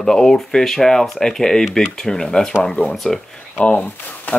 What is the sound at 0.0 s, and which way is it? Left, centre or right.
Speech, centre.